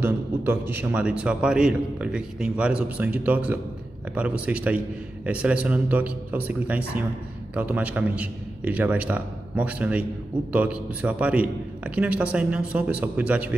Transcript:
Mudando o toque de chamada de seu aparelho. Pode ver que tem várias opções de toques, ó. Aí para você estar aí selecionando o toque, só você clicar em cima que automaticamente ele já vai estar mostrando aí o toque do seu aparelho. Aqui não está saindo nenhum som, pessoal, porque eu desativei.